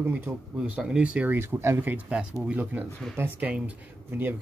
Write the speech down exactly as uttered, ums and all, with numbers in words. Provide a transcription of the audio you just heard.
We're going to be talk, we're starting a new series called Evercade's Best. We'll be looking at some of the best games within the Evercade.